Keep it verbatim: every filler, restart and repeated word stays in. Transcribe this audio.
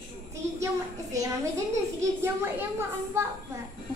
Sige yama, si Mami Dindin, sige yama yama ang papa.